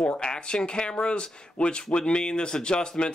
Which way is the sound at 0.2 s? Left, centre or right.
Left.